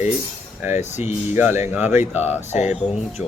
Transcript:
ဆီကလည်း5ပိဿာ10ပုံးကျော်။